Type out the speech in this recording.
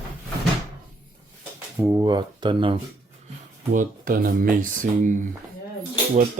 What an amazing, what